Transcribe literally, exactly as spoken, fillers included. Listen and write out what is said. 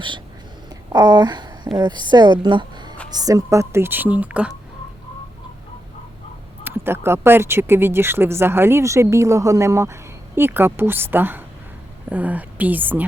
А е, все одно симпатичненька. Така, перчики відійшли, взагалі вже білого нема. І капуста е, пізня.